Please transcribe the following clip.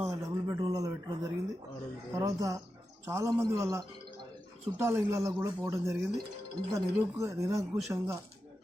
Double బెడ్రూమ్లలో పెట్టడం జరిగింది. తర్వాత చాలామంది వల్ల చుట్టాల ఇళ్ళల్లో కూడా పోవడం జరిగింది. అంత నిరంకుశంగా.